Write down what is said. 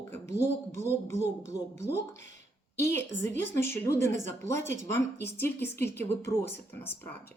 Блок, блок, блок, блок, блок. І, звісно, що люди не заплатять вам і стільки, скільки ви просите насправді.